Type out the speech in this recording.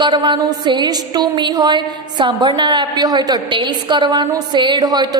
કરવાનું. Says to me હોય, સાંભળનાર આપ્યો હોય તો ટેલ્સ કરવાનું, સેડ હોય તો.